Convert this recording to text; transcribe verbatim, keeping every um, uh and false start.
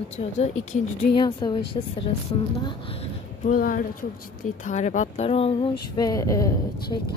Anlatıyordu. İkinci Dünya Savaşı sırasında buralarda çok ciddi tahribatlar olmuş ve e, Çek.